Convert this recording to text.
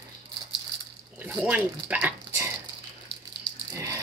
With one bat.